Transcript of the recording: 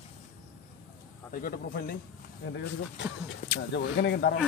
এই কটা প্রোফাইল নেই, এখান থেকে। হ্যাঁ, যাবো এখানে, এখানে দাঁড়াও।